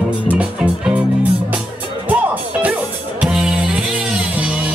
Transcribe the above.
One, two.